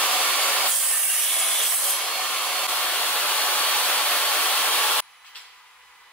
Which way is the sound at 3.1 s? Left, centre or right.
Left.